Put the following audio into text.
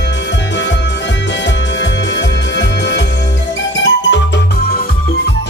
(no speech)